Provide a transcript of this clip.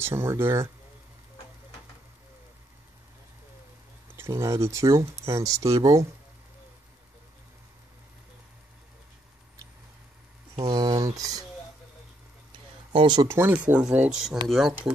Somewhere there. 392 and stable. And also 24 volts on the output.